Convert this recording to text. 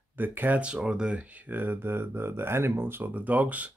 The cats or the animals or the dogs.